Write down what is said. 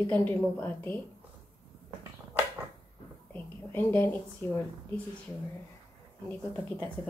You can remove, ate. Thank you. And then this is your, hindi ko ipakita sa.